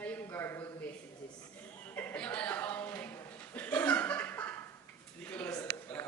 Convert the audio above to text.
Yung garbled messages. Yung ano, oh my gosh. Hindi ka wala.